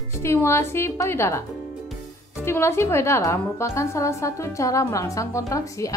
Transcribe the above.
Stimulasi payudara. Stimulasi payudara merupakan salah satu cara merangsang kontraksi.